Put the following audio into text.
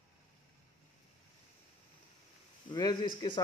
Viewers, इसके साथ।